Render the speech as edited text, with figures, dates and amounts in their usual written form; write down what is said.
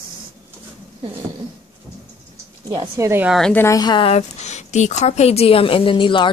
Yes, here they are. And then I have the Carpe Diem and the Nilar